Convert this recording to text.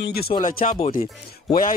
Jusoo la caaboo ti. Wo ye a